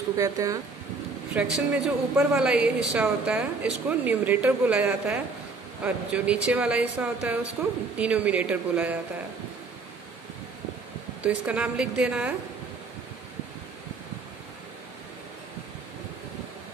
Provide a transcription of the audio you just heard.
को कहते हैं। फ्रैक्शन में जो ऊपर वाला ये हिस्सा होता है इसको न्यूमरेटर बोला जाता है और जो नीचे वाला हिस्सा होता है उसको डिनोमिनेटर बोला जाता है। तो इसका नाम लिख देना है।